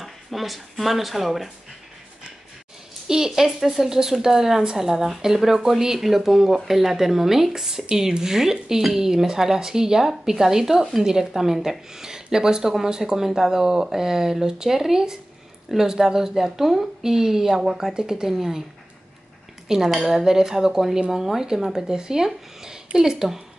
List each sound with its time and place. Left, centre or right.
0.0 s speech: centre
3.1 s speech: centre
17.9 s speech: centre
19.7 s speech: centre